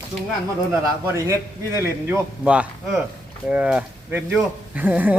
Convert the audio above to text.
ส่งงานมาโดนและละบ่ได้เฮ็ดมีแต่เล่นอยู่ บ่ เออ เออ เล่นอยู่